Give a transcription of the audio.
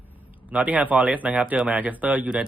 นอตติงแฮมฟอเรสต์นะครับเจอแมนเชสเตอร์ยูไน